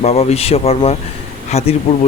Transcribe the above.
বাবা বিশ্বকর্মা হাতিরপুল।